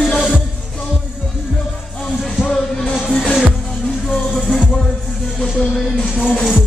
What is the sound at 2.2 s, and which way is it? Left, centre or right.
Music, centre.